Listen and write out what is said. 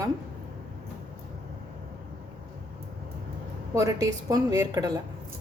1 teaspoon வேர்க்கடலை.